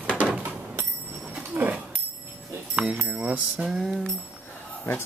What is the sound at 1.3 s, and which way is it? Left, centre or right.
Dog, right.